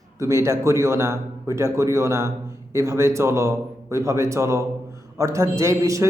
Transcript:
তুমি এটা করিও না, ওইটা করিও না, এভাবে চলো, ওইভাবে চলো। অর্থাৎ যে বিষয়।